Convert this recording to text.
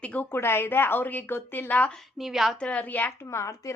ಕೂಡ ಇದೆ. ಅವ್ರಿಗೆ ಗೊತ್ತಿಲ್ಲ ನೀವು ಯಾವ ಥರ ರಿಯಾಕ್ಟ್ ಮಾಡ್ತೀರಾ.